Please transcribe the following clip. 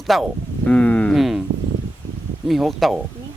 เต้า อืม มีหกเต้า มี